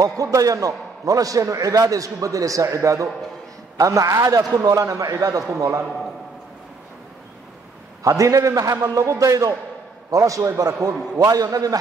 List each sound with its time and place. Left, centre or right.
0.2 s a man's voice: right
3.7 s a man's voice: right
5.6 s a man's voice: right
8.0 s a man's voice: right
10.6 s a man's voice: right